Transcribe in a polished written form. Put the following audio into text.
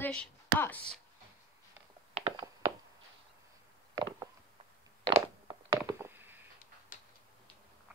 Us.